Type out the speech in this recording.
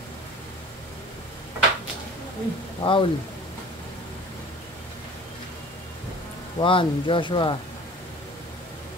Foul. 1, Joshua.